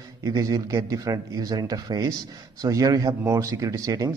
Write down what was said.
You guys will get different user interface. So here we have more security settings.